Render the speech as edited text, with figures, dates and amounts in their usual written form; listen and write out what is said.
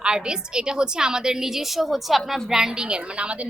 Artist. এটা হচ্ছে আমাদের নিজস্ব হচ্ছে আপনার ব্র্যান্ডিং এর, মানে আমাদের।